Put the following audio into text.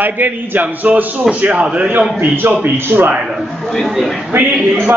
来跟你讲说，数学好的人用比就比出来了。B 平方。